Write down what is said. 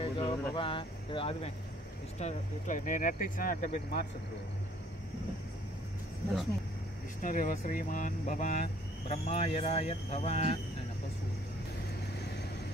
అది విష్ణు ఇట్లా నేను ఎట్ట ఇచ్చినా అట్ట పెట్టి మార్చద్దు. విష్ణురేవ శ్రీమాన్ భవ బ్రహ్మాయరాయత్ భవ. పశువు.